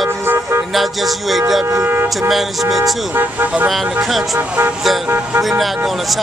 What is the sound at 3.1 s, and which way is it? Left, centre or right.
Speech, right.